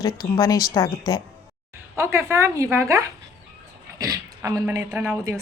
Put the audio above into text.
ತುಂಬಾ ಇಷ್ಟ ಆಗುತ್ತೆ. ಓಕೆ ಫ್ಯಾಮ್, ಇವಾಗ ಅಮ್ಮನ ಮನೆ ಹತ್ರ ನಾವು.